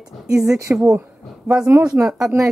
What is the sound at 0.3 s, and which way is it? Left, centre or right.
Speech, centre.